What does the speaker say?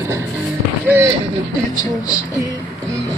Well, it was in.